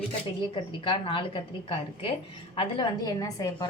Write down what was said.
பெரிய கத்திரிக்காய் 4 கத்திரிக்காய் இருக்குது. அதில் வந்து என்ன செய்ய போகிறோம்?